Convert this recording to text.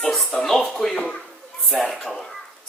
Постановкою "Дзеркало".